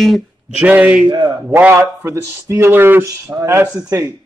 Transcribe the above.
T.J. Watt for the Steelers. Nice. Acetate.